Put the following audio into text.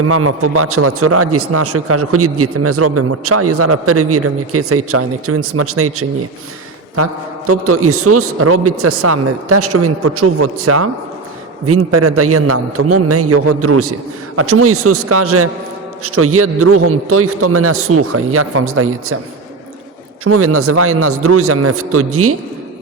Мама побачила цю радість нашу і каже: "Ходіть, діти, ми зробимо чай і зараз перевіримо, який цей чайник, чи він смачний, чи ні". Так? Тобто Ісус робить це саме, те, що Він почув Отця, Він передає нам, тому ми Його друзі. А чому Ісус каже, що є другом той, хто мене слухає, як вам здається? Чому Він називає нас друзями в тоді,